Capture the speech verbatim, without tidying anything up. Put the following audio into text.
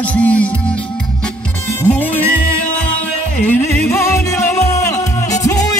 Voljela me, ne voljela mala, to.